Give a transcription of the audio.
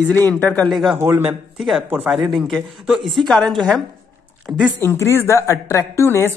Easily inter कर लेगा whole में, ठीक है, पोरफायरिन रिंग के। तो इसी कारण जो है this increase the attractiveness